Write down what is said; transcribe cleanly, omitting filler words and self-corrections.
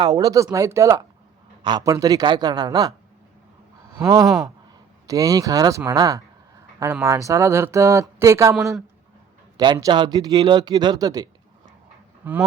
आवडतच नाहीत त्याला. आपण तरी काय करणार ना? हो हो, तेही खरंच म्हणा. आणि माणसाला धरतं ते का म्हणून? त्यांच्या हद्दीत गेलं की धरतं ते.